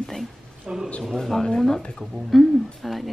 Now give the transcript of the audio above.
Thing. It's a walnut, isn't it? Like pickled walnut. I like this.